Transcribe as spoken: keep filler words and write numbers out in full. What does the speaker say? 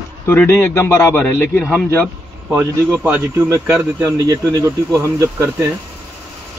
तो रीडिंग एकदम बराबर है। लेकिन हम जब पॉजिटिव को पॉजिटिव में कर देते हैं और निगेटिव निगेटिव को हम जब करते हैं।